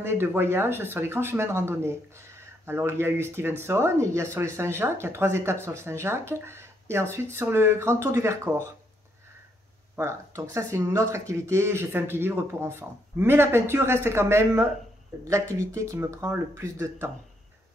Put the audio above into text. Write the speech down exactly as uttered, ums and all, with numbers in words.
De voyage sur les grands chemins de randonnée. Alors il y a eu Stevenson, il y a sur les Saint-Jacques, il y a trois étapes sur le Saint-Jacques, et ensuite sur le Grand Tour du Vercors. Voilà, donc ça c'est une autre activité, j'ai fait un petit livre pour enfants. Mais la peinture reste quand même l'activité qui me prend le plus de temps.